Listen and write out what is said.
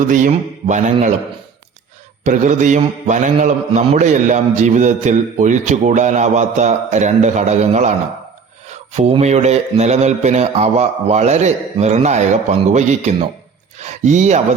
പ്രകൃതിയും വനങ്ങളും. പ്രകൃതിയും വനങ്ങളും നമ്മുടെയെല്ലാം ജീവിതത്തിൽ ഒഴിച്ചുകൂടാനാവാത്ത രണ്ട് ഘടകങ്ങളാണ്. ഭൂമിയുടെ നിലനിൽപ്പിന് അവ വളരെ നിർണായക പങ്കുവഹിക്കുന്നു. ഈ.